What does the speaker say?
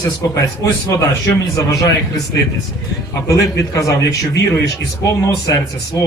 Скопець: "Ось вода, що мені заважає хреститись?" А Пилип відказав: "Якщо віруєш із повного серця свого.